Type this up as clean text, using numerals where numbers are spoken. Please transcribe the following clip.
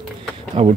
I would